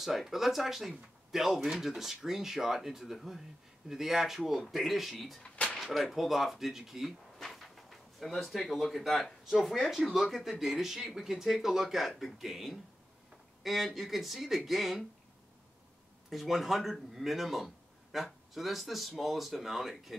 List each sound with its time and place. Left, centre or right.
0.0 s speech: centre
5.4 s a sound: left
5.8 s speech: centre
16.3 s speech: centre